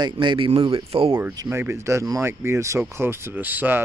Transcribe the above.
Maybe move it forwards. Maybe it doesn't like being so close to the side.